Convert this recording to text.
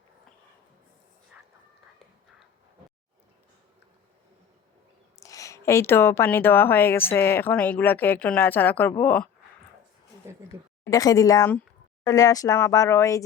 এই তো পানি দেওয়া হয়ে গেছে, এখন এইগুলাকে একটু নাড়াচাড়া করব। দেখে দিলাম, চলে আসলাম আবারও এই।